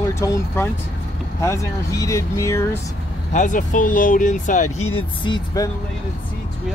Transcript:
Tone front, has our heated mirrors, has a full load inside, heated seats, ventilated seats. We